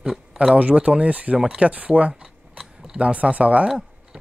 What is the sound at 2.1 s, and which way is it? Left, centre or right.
Typing, centre.